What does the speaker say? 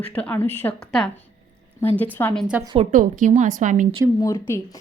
गोष्ट आणू शकता, म्हणजेच स्वामींचा फोटो किंवा स्वामींची मूर्ती.